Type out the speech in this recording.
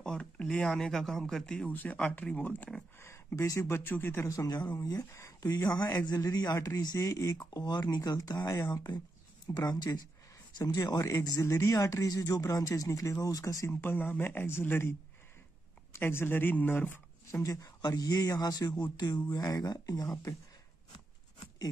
और ले आने का काम करती है, उसे आर्टरी बोलते हैं। बेसिक बच्चों की तरह समझा रहा हूँ ये। तो यहाँ एक्सिलरी आर्टरी से एक और निकलता है यहाँ पे ब्रांचेस, समझे। और एक्सिलरी आर्टरी से जो ब्रांचेस निकलेगा उसका सिंपल नाम है एक्सिलरी नर्व, समझे। और ये यहाँ से होते हुए आएगा यहाँ पे।